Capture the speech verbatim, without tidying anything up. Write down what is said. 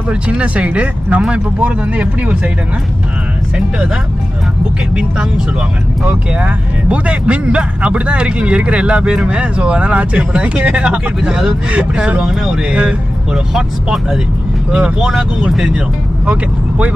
ஒரு சின்ன சைடு. நம்ம இப்போ போகிறது வந்து எப்படி ஒரு சைடுங்க? சென்டர் தான், புக்கிட் பிந்தாங் சொல்லுவாங்க. ஓகே, புதே பின் அப்படிதான் இருக்கு இங்க இருக்கிற எல்லா பேருமே. ஸோ அதனால ஆச்சரியப்படாதீங்க. புக்கிட் பிந்தாங் அது வந்து எப்படி சொல்லுவாங்கன்னா ஒரு ஒரு ஹாட் ஸ்பாட் அது. நீங்க போனாக்கும் உங்களுக்கு தெரிஞ்சிடும். ஓகே, போய்.